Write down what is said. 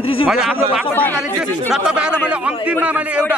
मैले आफ्नो भएको निकालेको छु र तपाईँहरूलाई मैले अन्तिममा मैले एउटा।